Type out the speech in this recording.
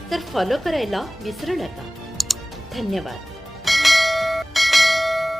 तर फॉलो करायला विसरू नका. धन्यवाद.